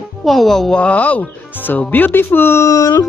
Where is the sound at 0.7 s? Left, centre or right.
Left.